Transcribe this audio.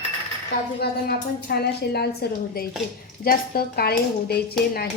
काजू बदाम आपण छान असे लालसर होऊ द्यायचे, जास्त काळे होऊ द्यायचे नाही.